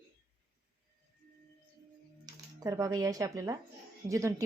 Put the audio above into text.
तर बघा, ही अशी आपल्याला जिथून.